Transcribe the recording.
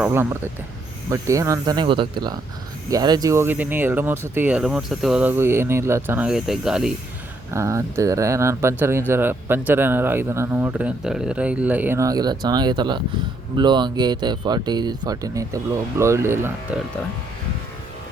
Problem ಬರ್ತೈತೆ. But ಏನಂತಲೇ ಗೊತ್ತಾಗ್ತಿಲ್ಲ. ಗ್ಯಾರೇಜಿಗೆ ಹೋಗಿದ್ದೀನಿ ಎರಡು ಮೂರು ಸತಿ. ಎರಡು ಮೂರು ಸತಿ ಹೋದಾಗೂ ಏನಿಲ್ಲ, ಚೆನ್ನಾಗೈತೆ ಗಾಲಿ ಅಂತಿದ್ದಾರೆ. ನಾನು ಪಂಚರ್ ಗಿಂಚರ್ ಪಂಚರ್ ಏನಾದ್ರು ಆಗಿದೆಯಾ ನೋಡಿರಿ ಅಂತ ಹೇಳಿದರೆ, ಇಲ್ಲ ಏನೂ ಆಗಿಲ್ಲ, ಚೆನ್ನಾಗೈತಲ್ಲ, ಬ್ಲೋ ಹಂಗೆ ಐತೆ, 40 ಇದ್ದಿದ್ದು 40ನೇ ಐತೆ, ಬ್ಲೋ ಇಳಿದಿಲ್ಲ ಅಂತ ಹೇಳ್ತಾರೆ.